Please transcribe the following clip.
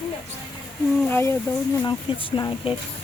Ayaw daw niya ng fish nuggets.